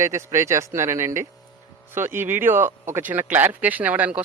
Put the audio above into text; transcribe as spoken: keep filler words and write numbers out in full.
అయితే spray చేస్తున్నారనండి. So ఈ video ఒక చిన్న క్లారిఫికేషన్ ఇవ్వడానికి.